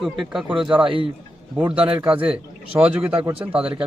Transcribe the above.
উপেক্ষা করে যারা এই ভোটদানের কাজে সহযোগিতা করছেন তাদেরকে।